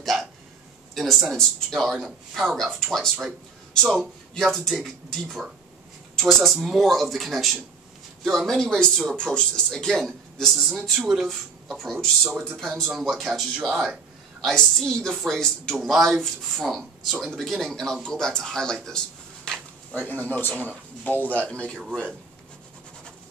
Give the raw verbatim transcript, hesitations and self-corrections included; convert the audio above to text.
That in a sentence or in a paragraph twice, right? So you have to dig deeper to assess more of the connection. There are many ways to approach this. Again, this is an intuitive approach, so it depends on what catches your eye. I see the phrase derived from. So in the beginning, and I'll go back to highlight this, right in the notes, I'm gonna bold that and make it red.